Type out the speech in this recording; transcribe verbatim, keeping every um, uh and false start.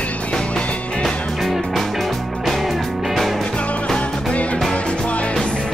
Do you in. You're gonna have to pay the price twice.